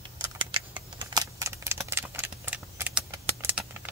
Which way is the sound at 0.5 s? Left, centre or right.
Centre.